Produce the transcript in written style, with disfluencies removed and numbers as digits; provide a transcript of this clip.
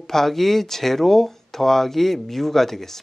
곱하기 제로 더하기 뮤가 되겠습니다.